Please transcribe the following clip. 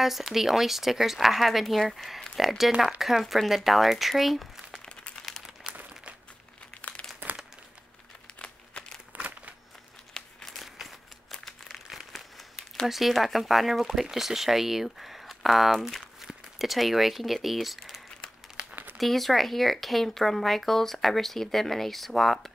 The only stickers I have in here that did not come from the Dollar Tree. Let's see if I can find it real quick just to show you, to tell you where you can get these. These right here came from Michael's. I received them in a swap.